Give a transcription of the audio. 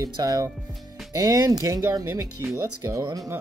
Sceptile, and Gengar Mimikyu. Let's go.